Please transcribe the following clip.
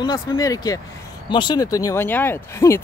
У нас в Америке машины-то не воняют, не.